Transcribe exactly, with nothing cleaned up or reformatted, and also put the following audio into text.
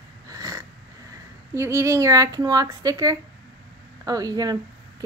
You eating your I Can Walk sticker? Oh, you're gonna